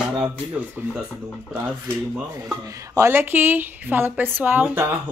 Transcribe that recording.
Maravilhoso, pra mim tá sendo um prazer e uma honra. Olha aqui, fala pessoal. Muita.